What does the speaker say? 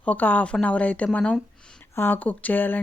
ఒక half an hour అయితే మనం కుక్ చేయాలండి.